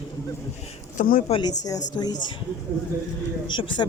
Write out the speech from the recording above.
Тому і поліція стоїть, щоб все.